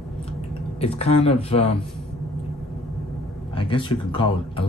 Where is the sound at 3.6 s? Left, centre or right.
Centre.